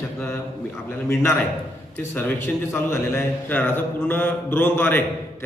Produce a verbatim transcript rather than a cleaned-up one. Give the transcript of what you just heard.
आपल्याला मिळणार आहे. ते सर्वेक्षण जे चालू झालेलं आहे शहराचं पूर्ण ड्रोनद्वारे.